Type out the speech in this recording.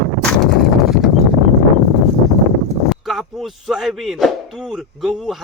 कापूस, सोयाबीन, तूर, गहू.